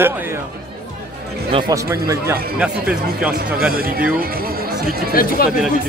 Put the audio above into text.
Non, franchement, ils nous mettent bien. Merci Facebook, hein, si tu regardes la vidéo. Si l'équipe Facebook regarde la vidéo.